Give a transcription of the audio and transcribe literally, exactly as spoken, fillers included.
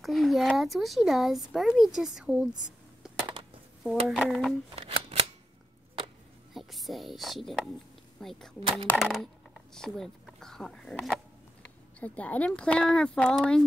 Yeah, that's what she does. Barbie just holds for her. Like, say she didn't, like, land right, she would have caught her. Like that. I didn't plan on her falling.